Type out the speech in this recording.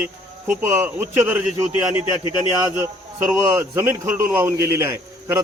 खूप उच्च दर्जाची होती आणि त्या ठिकाणी आज सर्व जमीन खरडून वाहून गेलेली आहे. खरं.